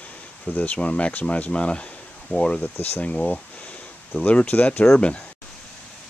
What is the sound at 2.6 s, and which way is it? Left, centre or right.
Speech, left.